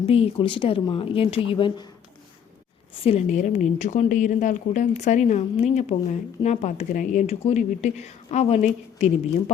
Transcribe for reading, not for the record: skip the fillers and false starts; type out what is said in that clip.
தம்பி குளிச்சிட்டாருமா என்று இவன் சில நேரம் நின்று கொண்டு இருந்தால் கூட, சரிண்ணா நீங்கள் போங்க நான் பார்த்துக்கிறேன் என்று கூறிவிட்டு அவனை திரும்பியும்.